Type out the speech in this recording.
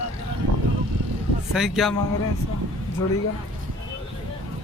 सही क्या मांग रहे हैं इसका जोड़ी का?